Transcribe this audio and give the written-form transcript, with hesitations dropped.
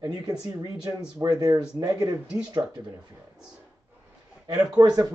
And you can see regions where there's negative destructive interference. And of course, if